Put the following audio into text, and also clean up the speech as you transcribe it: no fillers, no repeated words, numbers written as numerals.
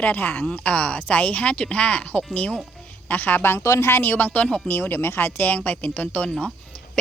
ระถางไซส์ 5.5 6 นิ้วนะคะ บางต้น 5 นิ้ว บางต้น 6 นิ้ว เดี๋ยวแม่ค้าแจ้งไปเป็นต้นๆเนาะ